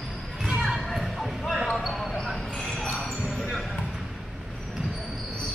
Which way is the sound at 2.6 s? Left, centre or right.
Left.